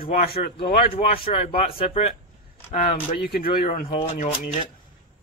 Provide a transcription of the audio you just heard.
Washer. The large washer I bought separate, but you can drill your own hole and you won't need it.